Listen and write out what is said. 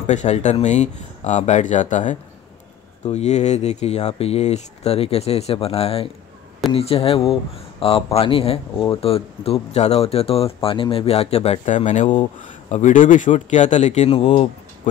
पे शेल्टर में ही बैठ जाता है। तो ये है देखिए यहाँ पे ये इस तरीके से इसे बनाया है। नीचे है वो पानी है, वो तो धूप ज़्यादा होती है तो पानी में भी आके बैठता है। मैंने वो वीडियो भी शूट किया था लेकिन वो।